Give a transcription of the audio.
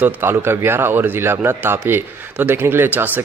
तो तालुका व्यारा और जिला अपना तापी। तो देखने के लिए जा सकते।